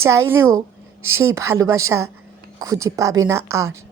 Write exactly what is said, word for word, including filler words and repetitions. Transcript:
চাইলেও সেই ভালোবাসা খুঁজে পাবে না আর।